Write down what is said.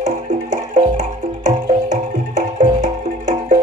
(no speech)